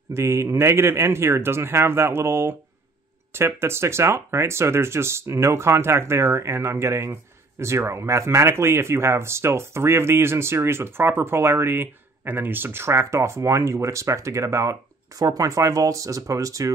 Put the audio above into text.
The negative end here doesn't have that little tip that sticks out, right? So there's just no contact there, and I'm getting 0. Mathematically, if you have still 3 of these in series with proper polarity, and then you subtract off 1, you would expect to get about 4.5 volts as opposed to